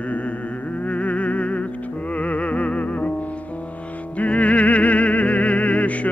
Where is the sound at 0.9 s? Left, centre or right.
Left.